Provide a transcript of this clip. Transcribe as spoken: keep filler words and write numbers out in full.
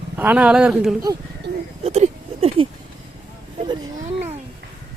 ஆனால் அழகா இருக்குன்னு சொல்லு. எத்திரி எத்திரி.